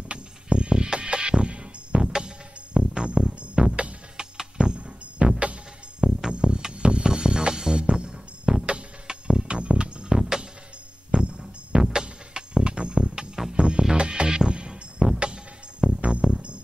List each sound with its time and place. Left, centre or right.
0.1 s music: right
3.6 s music: right
4.2 s music: centre
5.2 s music: right
5.9 s music: centre
6.3 s music: right